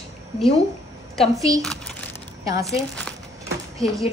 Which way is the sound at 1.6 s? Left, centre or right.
Centre.